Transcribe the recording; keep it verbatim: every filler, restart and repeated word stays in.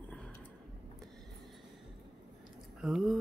Ooh.